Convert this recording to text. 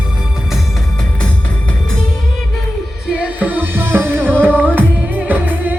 నీ నిత్య కృపలోనే.